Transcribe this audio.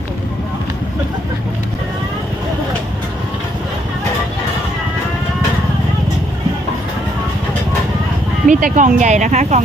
มีแต่กล่องใหญ่นะคะกล่อง